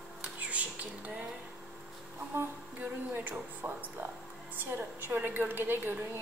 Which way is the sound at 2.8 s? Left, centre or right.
Right.